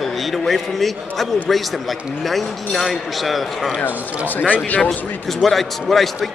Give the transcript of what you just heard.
The lead away from me, I will raise them like 99% of the time. Yeah, that's what I'm saying. So it shows 99%, because what I think.